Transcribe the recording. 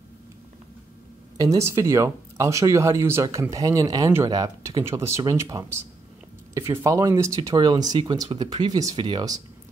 In this video, I'll show you how to use our companion Android app to control the syringe pumps. If you're following this tutorial in sequence with the previous videos,